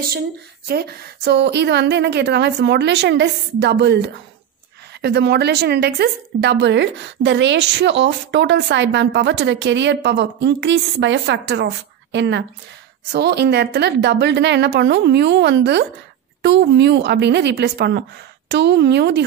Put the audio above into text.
Okay, so இது வந்து என்ன கேட்டிருக்காங்க? If the modulation index doubled, if the modulation index is doubled, the ratio of total sideband power to the carrier power increases by a factor of என்ன? So இந்த இடத்துல டபுள்டுனா என்ன பண்ணும்? Mu வந்து 2 mu அப்படின்னு replace பண்ணும். 2 mu the.